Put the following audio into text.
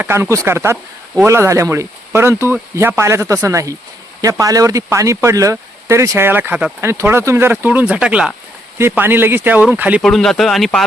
कानकूस करतात ओला झाल्यामुळे. परंतु ह्या पाल्याचं तसं नाही. या पाल्यावरती पाणी पडलं तरी शेळ्याला खातात आणि थोडा तुम्ही जर तोडून झटकला ते पाणी लगेच त्यावरून खाली पडून जातं आणि पाला.